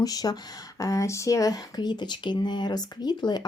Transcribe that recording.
Що ще квіточки не розквітли.